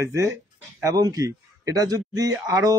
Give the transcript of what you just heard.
যে এবং কি এটা যদি আরো।